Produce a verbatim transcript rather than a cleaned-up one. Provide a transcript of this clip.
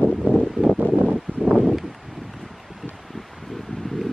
(no speech)